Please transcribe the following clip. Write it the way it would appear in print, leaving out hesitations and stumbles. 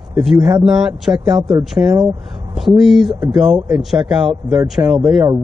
If you have not checked out their channel, please go and check out their channel. They are